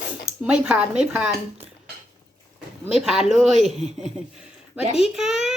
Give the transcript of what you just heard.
ไม่ผ่านไม่ผ่าน ไม่ผ่านเลย สวัสดีค่ะ